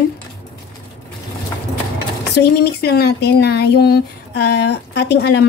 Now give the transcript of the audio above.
So, imimix lang natin na yung ating alamang.